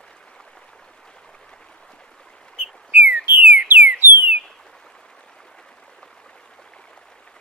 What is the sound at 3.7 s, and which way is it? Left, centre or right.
Alarm, right.